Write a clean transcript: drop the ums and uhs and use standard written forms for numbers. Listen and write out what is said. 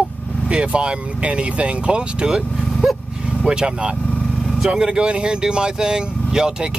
If I'm anything close to it, which I'm not. So I'm going to go in here and do my thing. Y'all take care.